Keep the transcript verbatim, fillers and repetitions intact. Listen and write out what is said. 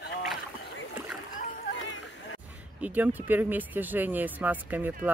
Идем теперь вместе с Женей с масками плавать.